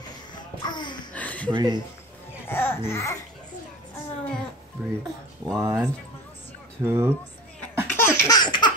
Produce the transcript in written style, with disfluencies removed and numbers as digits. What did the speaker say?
Breathe. Breathe. Breathe. 1, 2.